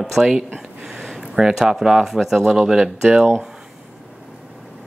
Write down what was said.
Plate. We're going to top it off with a little bit of dill.